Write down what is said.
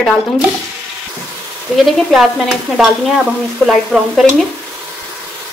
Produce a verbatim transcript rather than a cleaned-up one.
डाल दूंगी। तो ये देखिए प्याज मैंने इसमें डाल दिए हैं। अब हम इसको लाइट ब्राउन करेंगे।